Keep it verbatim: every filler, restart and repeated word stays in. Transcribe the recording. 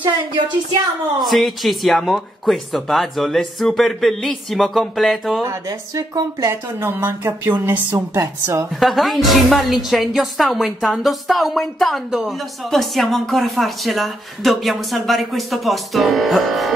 Incendio, ci siamo! Sì, ci siamo. Questo puzzle è super bellissimo, completo. Adesso è completo, non manca più nessun pezzo. Vinci, ma l'incendio sta aumentando, sta aumentando! Lo so, possiamo ancora farcela. Dobbiamo salvare questo posto.